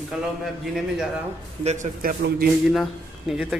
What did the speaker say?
कल मैं अब जीने में जा रहा हूँ, देख सकते हैं आप लोग जीना नीचे तक।